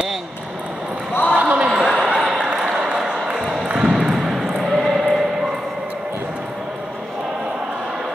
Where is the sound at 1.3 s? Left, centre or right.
Right.